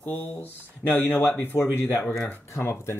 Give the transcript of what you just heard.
Goals. No, you know what? Before we do that, we're going to come up with a